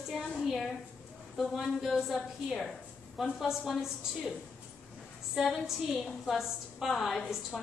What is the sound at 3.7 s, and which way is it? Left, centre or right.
Speech, centre.